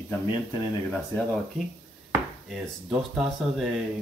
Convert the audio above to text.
Y también tienen el glaseado aquí. Es 2 tazas de